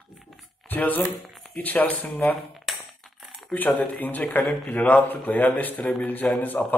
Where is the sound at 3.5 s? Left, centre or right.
Left.